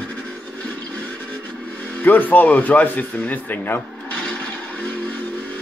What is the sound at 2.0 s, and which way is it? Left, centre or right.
A man's voice, left.